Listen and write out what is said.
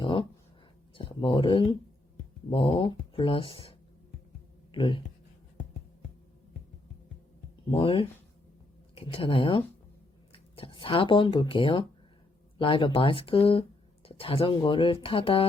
자, 멀은 뭐 플러스 를. 멀 괜찮아요? 자, 4번 볼게요. Ride a bicycle. 자전거를 타다.